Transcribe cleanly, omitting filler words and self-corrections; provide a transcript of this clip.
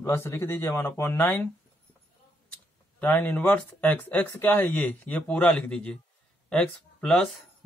बस लिख दीजिए 1/9 tan inverse x, x क्या है ये पूरा लिख दीजिए, x plus.